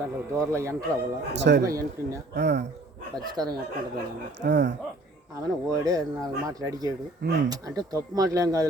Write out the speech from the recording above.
దూరంలో ఎంటర్ అవ్వాల, ఎంటున్నా పరిష్కారం ఎట్లుంటుంది. ఆమెను ఓడే నాలుగు మాటలు అడిగాడు. అంటే తప్పు మాటలేం కాదు.